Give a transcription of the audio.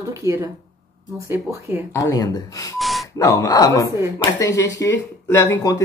Do Kira. Não sei porquê. A lenda. Não, mano, mas tem gente que leva em conta.